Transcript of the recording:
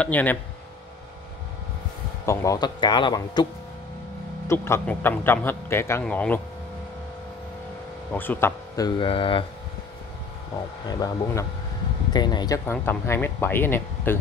Hết nha anh em. Toàn bộ tất cả là bằng trúc, trúc thật 100% hết, kể cả ngọn luôn. Bộ sưu tập từ 1 2 3 4 5. Cây này chắc khoảng tầm 2m7 anh em, từ.